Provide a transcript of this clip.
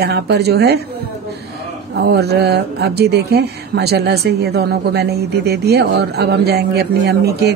यहाँ पर जो है। और अब जी देखें माशाल्लाह से ये दोनों को मैंने ईदी दे दी है। और अब हम जाएंगे अपनी अम्मी के।